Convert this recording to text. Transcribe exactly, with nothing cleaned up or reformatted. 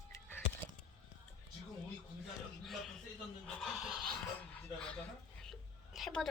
지금 우리 군사력 이만큼 세졌는데 콘텐츠 준다고 이지랄하잖아? 해보도록.